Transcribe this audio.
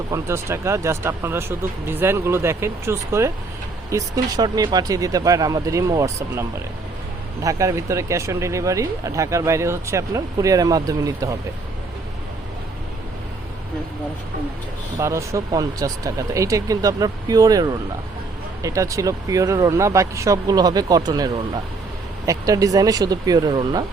50 টাকা। জাস্ট আপনারা শুধু ডিজাইনগুলো দেখেন, চুজ করে স্ক্রিনশট নিয়ে পাঠিয়ে দিতে পারেন আমাদের ইমো হোয়াটসঅ্যাপ নাম্বারে। ঢাকার ভিতরে cash on delivery, আর ঢাকার বাইরে হচ্ছে আপনার কুরিয়ারের মাধ্যমে নিতে হবে। 1250। 1250 টাকা। তো এইটা কিন্তু আপনার পিওরের ওড়না, এটা ছিল পিওরের ওড়না, বাকি সবগুলো হবে কটনের ওড়না। একটা ডিজাইনে শুধু পিওরের ওড়না।